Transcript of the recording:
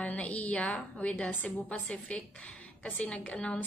NAIA with the Cebu Pacific kasi nag-announce.